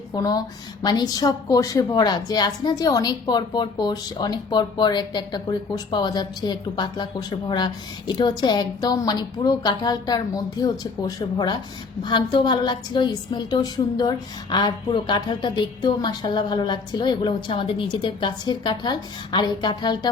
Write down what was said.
কোনো মানে সব কোষে ভরা, যে আছে না যে অনেক পর পর কোষ, অনেক পর পর একটা একটা করে কোষ পাওয়া যাচ্ছে, একটু পাতলা কোষে ভরা। এটা হচ্ছে একদম মানে পুরো কাঁঠালটার মধ্যে হচ্ছে কোষে ভরা। ভাঙতেও ভালো লাগছিল, স্মেলটাও সুন্দর, আর পুরো কাঁঠালটা দেখতেও মাশাআল্লাহ ভালো লাগছিল। এগুলো হচ্ছে আমাদের নিজেদের গাছের কাঁঠাল। আর এই কাঁঠালটা